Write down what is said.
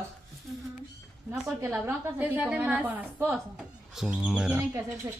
No, porque la bronca se aquí con la esposa. Tienen que hacerse.